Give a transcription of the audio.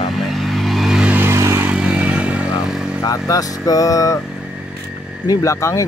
Rame. Ke atas ke ini belakangnya.